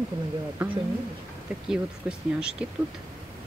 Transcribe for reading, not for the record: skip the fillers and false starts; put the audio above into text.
Такие вот вкусняшки тут.